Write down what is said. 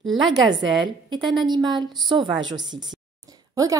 La gazelle est un animal sauvage aussi. Regardez.